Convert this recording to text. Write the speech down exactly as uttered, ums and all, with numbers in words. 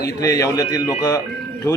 इथले येवल्यातील लोक घेऊन.